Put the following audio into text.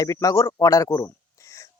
Hybrid মাগুর order করুন।